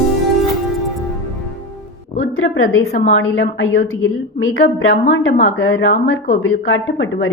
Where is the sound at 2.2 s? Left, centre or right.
Left.